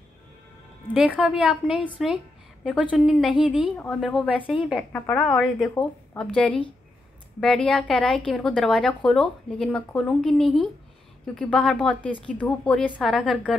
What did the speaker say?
देखा भी आपने, इसने मेरे को चुन्नी नहीं दी और मेरे को वैसे ही बैठना पड़ा। और ये देखो अब जेरी बैठिया कह रहा है कि मेरे को दरवाज़ा खोलो, लेकिन मैं खोलूँगी नहीं क्योंकि बाहर बहुत तेज़ की धूप हो रही है, सारा घर गर्म।